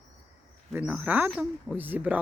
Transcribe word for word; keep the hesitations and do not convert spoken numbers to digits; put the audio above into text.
Виноградом ось зібрала.